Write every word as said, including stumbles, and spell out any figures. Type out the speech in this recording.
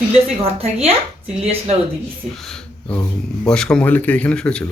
চিল্লেছি ঘর থাকিয়া চিল্লিয়ে সেটা ওদিকে গেছে। ও, বয়স্ক মহিলা কি এখানে শুয়েছিল?